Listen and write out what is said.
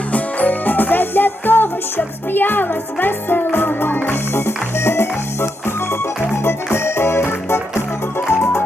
Це для того, щоб сміялась весело вона.